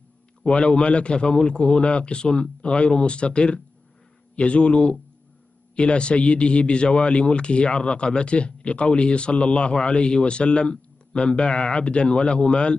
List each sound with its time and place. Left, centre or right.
0.5 s a man's voice: left